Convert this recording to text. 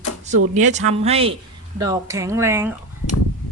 สูตรนี้ทำให้ดอกแข็งแรง